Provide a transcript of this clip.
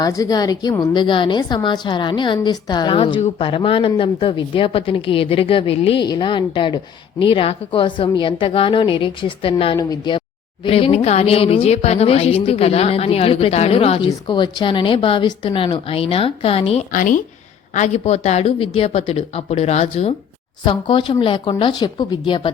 రాజుగారికి ముందుగానే సమాచారాన్ని అందిస్తారు. రాజు పరమానందంతో విద్యాపతినికి ఎదురుగా వెళ్ళి ఇలా అంటాడు, నీ రాక కోసం ఎంతగానో నిరీక్షిస్తున్నాను విద్యా. వెళ్ళిన కార్యం విజయప్రదం అయ్యింది కదా అని అడుగుతాడు రాజు. తీసుకువచ్చాననే భావిస్తున్నాను, అయినా కానీ అని ఆగిపోతాడు విద్యాపతుడు. అప్పుడు రాజు, సంకోచం లేకుండా చెప్పు విద్యాపతి.